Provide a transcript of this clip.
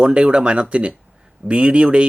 ബോണ്ടയുടെ മണത്തിന് ബീഡിയുടെയും.